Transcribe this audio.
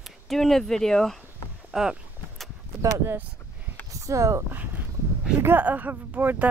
Doing a video about this. So, we got a hoverboard that